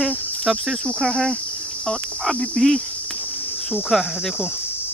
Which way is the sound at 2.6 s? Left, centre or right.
Centre.